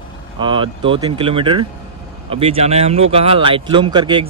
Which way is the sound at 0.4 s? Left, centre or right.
Centre.